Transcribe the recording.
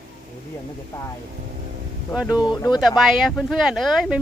ทุเรียนมันจะตาย ก็ดูแต่ใบอะเพื่อนๆเอ้ยไม่